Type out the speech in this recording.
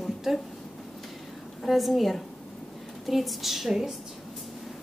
Шорты. Размер 36.